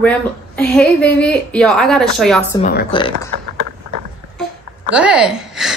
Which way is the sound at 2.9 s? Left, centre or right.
Centre.